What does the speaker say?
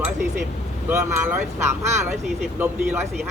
140 โดยประมาณ135 140 ลมดี